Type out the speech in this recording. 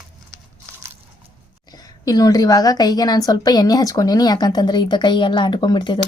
ಇಲ್ಲಿ ನೋಡ್ರಿ, ಇವಾಗ ಕೈಗೆ ನಾನು ಸ್ವಲ್ಪ ಎಣ್ಣೆ ಹಚ್ಕೊಂಡೇನಿ. ಯಾಕಂತಂದ್ರೆ ಇದ್ದ ಕೈಗೆಲ್ಲ ಅಂಟ್ಕೊಂಡ್ಬಿಡ್ತೈತೆ.